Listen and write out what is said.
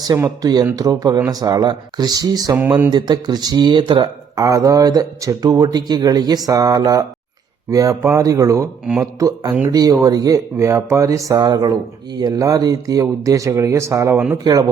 ಮತ್ತು ಯಂತ್ರೋಪಕರಣ ಸಾಲ, ಕೃಷಿ ಸಂಬಂಧಿತ ಕೃಷಿಯೇತರ ಆದಾಯದ ಚಟುವಟಿಕೆಗಳಿಗೆ ಸಾಲ, ವ್ಯಾಪಾರಿಗಳು ಮತ್ತು ಅಂಗಡಿಯವರಿಗೆ ವ್ಯಾಪಾರಿ ಸಾಲಗಳು. ಈ ಎಲ್ಲ ರೀತಿಯ ಉದ್ದೇಶಗಳಿಗೆ ಸಾಲವನ್ನು ಕೇಳಬಹುದು.